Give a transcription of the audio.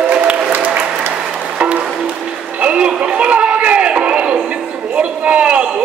ಕಲ್ಲು ಕಂಬದ ಹಾಗೆ ನಾನು ನಿಂತು ನೋಡುತ್ತಾ.